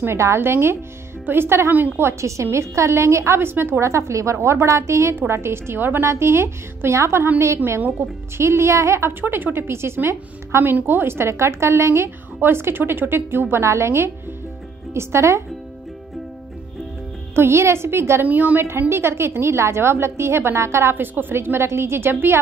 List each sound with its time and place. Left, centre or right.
0.0 s a woman's voice: right
2.0 s a woman's voice: right
9.2 s a woman's voice: right
17.4 s a woman's voice: right
18.2 s a woman's voice: right
18.6 s a woman's voice: right